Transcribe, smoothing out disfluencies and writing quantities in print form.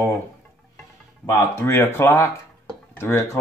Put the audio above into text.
About 3 o'clock. 3 o'clock.